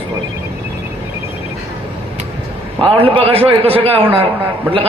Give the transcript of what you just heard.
मला म्हटलं, प्रकाश, हे कसं काय होणार? म्हटलं.